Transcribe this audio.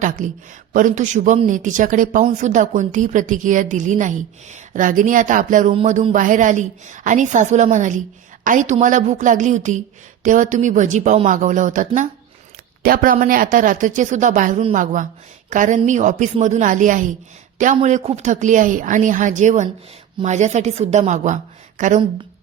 टाकली, परंतु शुभमने तिच्याकडे पाहून सुद्धा कोणतीही प्रतिक्रिया दिली नाही. रागिनी आता आपल्या रूममधून बाहेर आली आणि सासूला म्हणाली, आई, तुम्हाला भूक लागली होती तेव्हा तुम्ही भजीपाव मागवला होतात ना? त्याप्रमाणे आता रात्रीचे सुद्धा बाहेरून मागवा, कारण मी ऑफिसमधून आली आहे, त्यामुळे खूप थकली आहे आणि हा जेवण माझ्यासाठी सुद्धा मागवा, कारण.